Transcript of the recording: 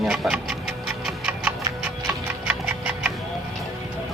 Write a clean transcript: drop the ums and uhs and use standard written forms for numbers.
Nyapan.